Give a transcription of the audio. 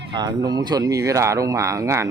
หนุ่มเมืองชลมีเวลาลงมางาน